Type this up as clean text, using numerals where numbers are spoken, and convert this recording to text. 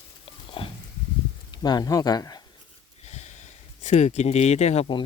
บ้านเฮาก็ซื้อกินดีเด้อครับผม